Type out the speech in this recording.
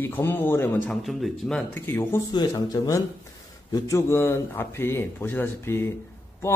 이 건물의 뭐 장점도 있지만 특히 이 호수의 장점은 이쪽은 앞이 보시다시피.